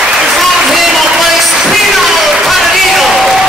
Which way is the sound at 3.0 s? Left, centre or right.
Centre.